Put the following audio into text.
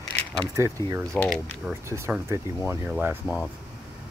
I'm 50 years old, or just turned 51 here last month.